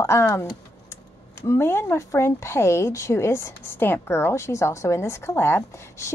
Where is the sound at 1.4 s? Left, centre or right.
Left.